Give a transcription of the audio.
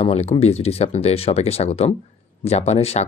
আসসালামু আলাইকুম, বিএসবিটিসি আপনাদের সবাইকে স্বাগতম। জাপানের।